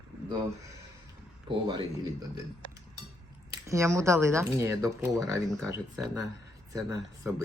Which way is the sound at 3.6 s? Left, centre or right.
Centre.